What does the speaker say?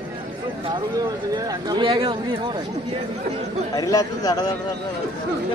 ಹರಿಲಾತದ.